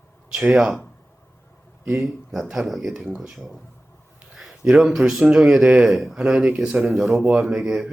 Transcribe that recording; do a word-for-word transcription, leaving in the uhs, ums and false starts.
죄악이 나타나게 된 거죠. 이런 불순종에 대해 하나님께서는 여로보암에게